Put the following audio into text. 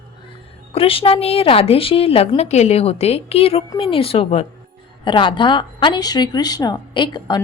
कृष्णाने राधेशी लग्न केले होते की रुक्मिणीसोबत? राधा आणि श्रीकृष्ण एक.